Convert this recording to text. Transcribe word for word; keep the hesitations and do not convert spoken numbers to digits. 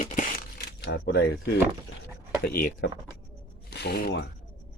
ขาดบ่ได้ก็คือพระเอกครับ ผงนัว